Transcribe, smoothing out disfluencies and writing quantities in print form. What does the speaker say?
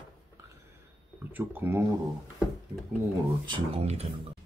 이쪽 구멍으로, 이 구멍으로 진공이 되는 거.